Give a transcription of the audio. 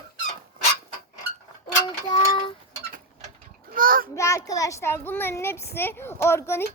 Burada. Bu. Ve arkadaşlar, bunların hepsi organik.